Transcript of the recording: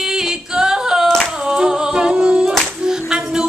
Go. I knew.